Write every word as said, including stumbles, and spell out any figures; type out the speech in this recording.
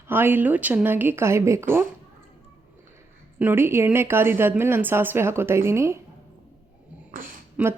Oil ಚೆನ್ನಾಗಿ ಕಾಯಬೇಕು. ನೋಡಿ, ಎಣ್ಣೆ ಕಾದಿದ್ದಾದ್ಮೇಲೆ ನಾನು ಸಾಸಿವೆ ಹಾಕೋತಾ ಇದ್ದೀನಿ. ಮತ್ತು.